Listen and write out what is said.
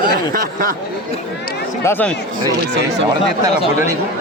ఎవరు తీస్తారా ఫోటో నీకు?